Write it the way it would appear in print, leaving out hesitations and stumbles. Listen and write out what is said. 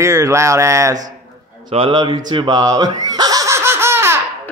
Here, loud ass. So I love you too, Bob.